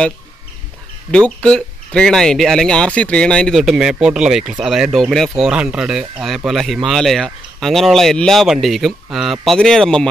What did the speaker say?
Duke 390 അല്ലെങ്കിൽ RC 390 തൊട്ട് മേപ്പോട്ടുള്ള vehicles, അതായത് ഡോമിനർ 400, അതേപോലെ ഹിമാലയ, അങ്ങനെയുള്ള എല്ലാ വണ്ടിക്കും 17 mm.